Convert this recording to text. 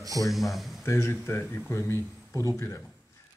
Kojima težite i koje mi podupiremo.